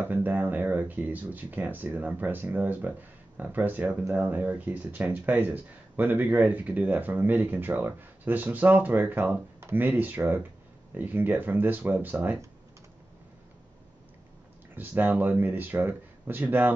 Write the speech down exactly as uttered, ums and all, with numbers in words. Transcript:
Up and down arrow keys, which you can't see that I'm pressing those, but I press the up and down arrow keys to change pages. Wouldn't it be great if you could do that from a MIDI controller? So there's some software called MIDIStroke that you can get from this website. Just download MIDIStroke. Once you've downloaded